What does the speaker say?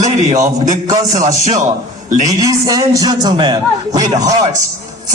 Lady of the Consolacion, ladies and gentlemen, with hearts